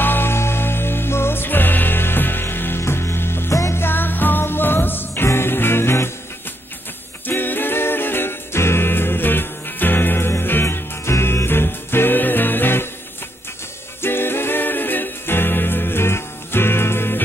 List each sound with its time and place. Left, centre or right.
0.0 s music: left
3.5 s music: left
3.8 s music: left
7.2 s music: left
14.0 s music: left